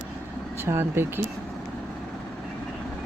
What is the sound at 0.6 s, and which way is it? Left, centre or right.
Speech, right.